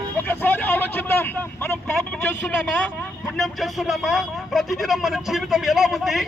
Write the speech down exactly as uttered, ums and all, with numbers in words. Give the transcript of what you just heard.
ఒకసారి ఆలోచిద్దాం, మనం పాపం చేస్తున్నామా, పుణ్యం చేస్తున్నామా? ప్రతిదినం మన జీవితం ఎలా ఉంది?